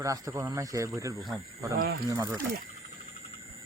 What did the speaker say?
আসতে কোনো মাইসে বইটার বুহম তুমি মাঝ।